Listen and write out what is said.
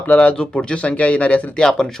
आपल्याला जो पुढची संख्या येणारी असेल ती आपण.